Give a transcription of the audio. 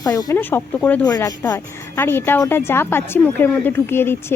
হয়, ওকে না শক্ত করে ধরে রাখতে হয়। আর এটা ওটা যা পাচ্ছি মুখের মধ্যে ঢুকিয়ে দিচ্ছে।